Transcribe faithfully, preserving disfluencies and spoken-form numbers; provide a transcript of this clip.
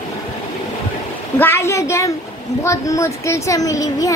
Guys ये game बहुत मुश्किल से मिली हुई है।